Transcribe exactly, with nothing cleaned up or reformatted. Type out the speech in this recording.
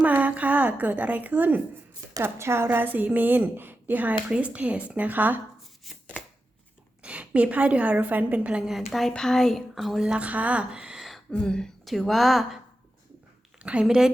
มาค่ะ เกิดอะไรขึ้นกับชาวราศีมีน The High Priestess นะคะ มีไพ่ The Hierophant เป็นพลังงานใต้ไพ่ เอาละค่ะ ถือว่า ใครไม่ได้